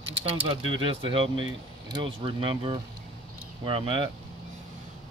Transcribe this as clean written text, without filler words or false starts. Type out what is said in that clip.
Sometimes I do this to help me, it helps remember where I'm at.